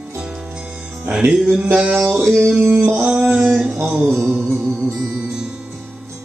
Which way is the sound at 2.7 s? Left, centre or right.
Right.